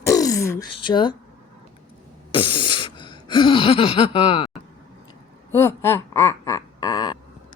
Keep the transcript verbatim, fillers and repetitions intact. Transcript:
Що? Пф. Ха-ха-ха. Ха-ха-ха.